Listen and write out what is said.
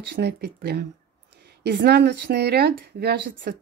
Петля. Изнаночный ряд вяжется.